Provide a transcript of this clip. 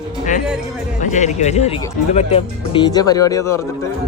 വരുമായിരിക്കും, വരുമായിരിക്കും. ഇത് മറ്റേ DJ പരിപാടി എന്ന് പറഞ്ഞിട്ട്.